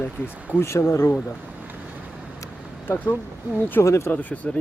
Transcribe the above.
Якийсь, куча народа. Так що нічого не втратив щось.